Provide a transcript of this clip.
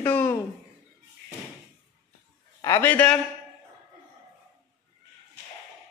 तू आबे इधर।